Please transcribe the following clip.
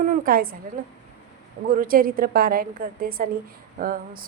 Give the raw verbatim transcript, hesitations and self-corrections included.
म्हणून काय झालं ना, गुरुचरित्र पारायण करतेस आणि.